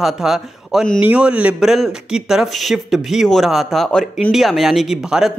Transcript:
था और neo liberal की तरफ शिफ्ट भी हो रहा था। और इंडिया में यानी कि भारत